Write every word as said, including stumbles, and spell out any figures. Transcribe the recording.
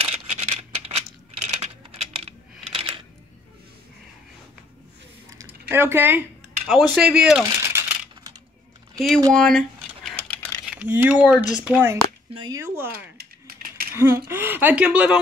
Are you okay? I will save you. He won. You are just playing. No, you are. I can't believe I